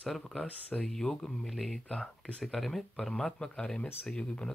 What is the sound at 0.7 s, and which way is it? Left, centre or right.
Speech, centre.